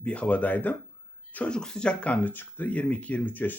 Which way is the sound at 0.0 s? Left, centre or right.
Left.